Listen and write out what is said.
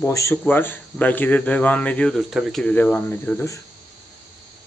Boşluk var. Belki de devam ediyordur. Tabii ki de devam ediyordur.